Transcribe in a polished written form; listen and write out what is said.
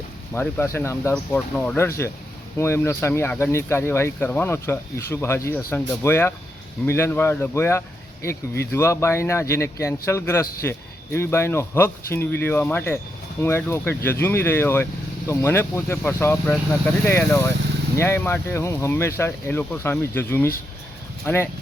મારી પાસે નામદાર કોર્ટનો ઓર્ડર છે. હું એમનો સામે આગળની કાર્યવાહી કરવાનો છું. ઈસુફ હાજી હસન ડભોયા, મિલનવાળા ડભોયા, એક વિધવા બાઈના, જેને કેન્સરગ્રસ્ત છે, એવી બાઈનો હક છીનવી લેવા માટે હું એડવોકેટ ઝઝૂમી રહ્યો હોય તો મને પોતે ફસાવવા પ્રયત્ન કરી રહેલો હોય. ન્યાય માટે હું હંમેશા એ લોકો સામે ઝઝૂમીશ અને.